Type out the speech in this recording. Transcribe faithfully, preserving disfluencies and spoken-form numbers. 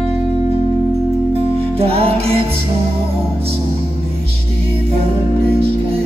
Da geht's nur uns und nicht die Wirklichkeit.